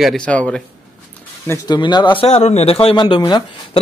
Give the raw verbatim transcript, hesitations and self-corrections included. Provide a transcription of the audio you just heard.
গাড়ী চাব পাৰে। নেক্সট ডমিনাৰ আছে আৰু নেদেখাও ইমান ডমিনাৰ।